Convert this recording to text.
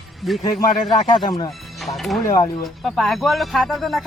દેખરેખ માટે જ રાખ્યા તમને, ભાગું શું લેવા આલ્યું હોય? પણ ભાગો ખાતર તો.